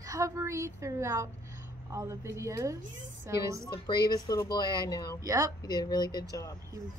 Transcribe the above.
Recovery throughout all the videos. So he was the bravest little boy I know. Yep. He did a really good job. He was